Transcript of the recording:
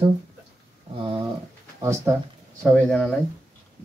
हस् त सबैजनालाई।